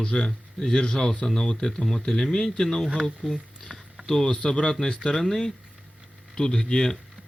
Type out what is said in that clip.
Уже держался на вот этом вот элементе на уголку, то с обратной стороны, тут, где